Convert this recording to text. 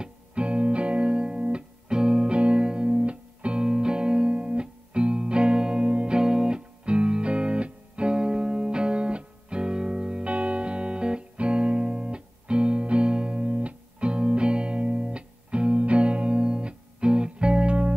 (no speech)